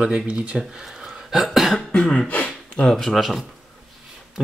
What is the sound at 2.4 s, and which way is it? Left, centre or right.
Gasp, left.